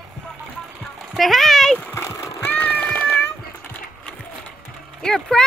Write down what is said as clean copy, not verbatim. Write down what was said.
Say hi. Hi. You're a pro.